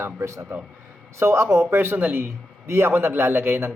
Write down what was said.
Dampers na to. So ako, personally, di ako naglalagay ng